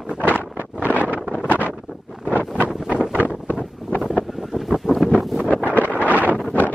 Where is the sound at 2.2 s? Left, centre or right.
Right.